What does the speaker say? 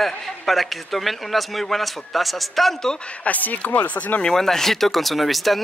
Para que se tomen unas muy buenas fotazas, tanto así como lo está haciendo mi buen Aldito con su noviecita.